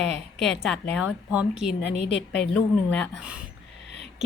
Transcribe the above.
แก่จัดแล้วพร้อมกินอันนี้เด็ดไปลูกหนึ่งแล้ว